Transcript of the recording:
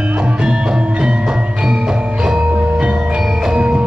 (no speech)